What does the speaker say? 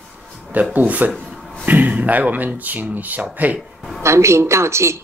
的部分。来，我们请小佩。南平道济。